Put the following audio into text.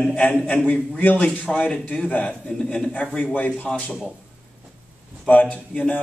And we really try to do that in every way possible. But, you know,